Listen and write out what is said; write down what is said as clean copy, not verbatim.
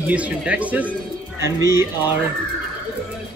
Houston, Texas, and we are.